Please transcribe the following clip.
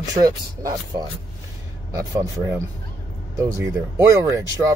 Trips, not fun. Not fun for him. Those either. Oil rig, strawberry.